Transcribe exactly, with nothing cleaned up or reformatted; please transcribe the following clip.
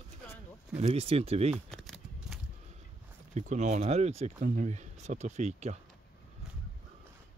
Men det visste ju inte vi. Vi kunde ha den här utsikten när vi satt och fika.